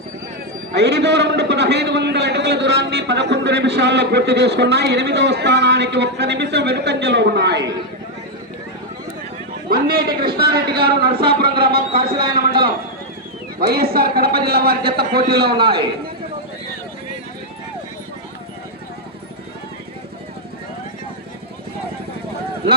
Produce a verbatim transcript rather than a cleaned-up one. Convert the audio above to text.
ఐదో రౌండ్ పదహైదు వందల అడుగుల దూరాన్ని పదకొండు నిమిషాల్లో పూర్తి చేసుకున్నాయి. ఎనిమిదవ స్థానానికి ఒక్క నిమిషం వెనుకంజలో ఉన్నాయి. మన్నేటి కృష్ణారెడ్డి గారు, నర్సాపురం గ్రామం, కాశీనాయన మండలం, వైఎస్ఆర్ కడప జిల్లా వారి జత పోటీలో ఉన్నాయి.